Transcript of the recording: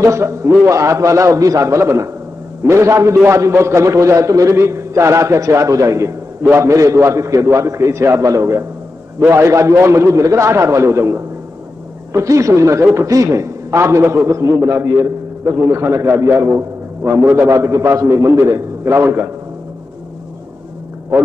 10 मुंह हाथ वाला और 20 हाथ वाला बना। मेरे साथ भी 2 आदमी बहुत कर्मठ हो जाए तो मेरे भी 4 हाथ या 6 हाथ हो जाएंगे। 2 हाथ मेरे, 2 हाथ इसके, 2 हाथ इसके, 6 हाथ वाले हो गया। 2 एक आदमी और मजबूत मिलेगा 8 हाथ वाले हो जाऊंगा। प्रतीक समझना चाहिए, वो प्रतीक है। आपने बस 10 मुंह बना दिए, 10 मुंह में खाना खिला दिया। वो वहां मुरादाबाद के पास में एक मंदिर है रावण का, और।